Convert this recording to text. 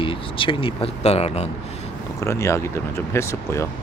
체인이 빠졌다라는 그런 이야기들은 좀 했었고요.